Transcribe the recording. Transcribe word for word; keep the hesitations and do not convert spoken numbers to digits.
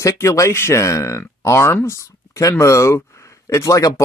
Articulation. Arms can move. It's like a